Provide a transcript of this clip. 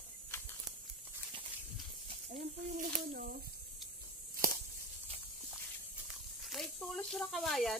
Ayan po yung muhon, oh. May tulos na kawayan.